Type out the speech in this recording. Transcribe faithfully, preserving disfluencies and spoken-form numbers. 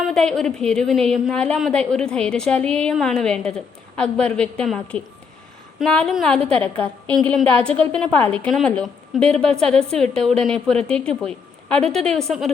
മൂന്നാമതായി ഒരു ഭീരുവിനെയും നാലാമതായി ഒരു ധൈര്യശാലിയെയുമാണ് വേണ്ടത്, അക്ബർ വ്യക്തമാക്കി. നാലും നാലു തരക്കാർ. എങ്കിലും രാജകൽപ്പന പാലിക്കണമല്ലോ. ബീർബൽ സദസ്സ് വിട്ട് ഉടനെ പുറത്തേക്ക് പോയി. അടുത്ത ദിവസം ഒരു